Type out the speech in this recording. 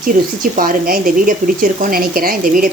ருசித்து பாருங்கள். இந்த வீடியோ பிடிச்சிருக்கும்னு நினைக்கிறேன். இந்த வீடியோ.